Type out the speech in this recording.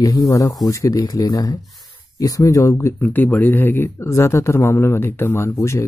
यही वाला खोज के देख लेना है। इसमें जो गिनती बड़ी रहेगी, ज़्यादातर मामलों में अधिकतम मान पूछेगा।